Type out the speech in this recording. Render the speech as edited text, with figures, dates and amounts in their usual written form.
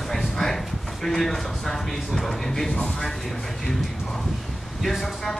ថ្ងៃស្អែកគឺយើងនឹងសិក្សាពី selective of highly effective people។ យើងសិក្សា។